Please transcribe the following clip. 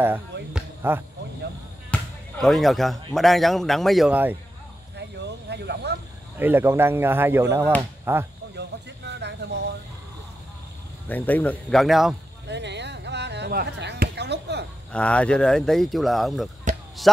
À? Hả? Con Nhật hả? Mà đang chẳng đặng mấy giường rồi? Hai giường rộng lắm. Ý là con đang hai giường nữa phải không? Hả? Con giường phát xít nó đang thơ mô. Đang tí nữa, gần đây không? Đây nè, ngã ba nè, khách sạn Cao Lúc á. À, chứ để tí chú lại ở không được.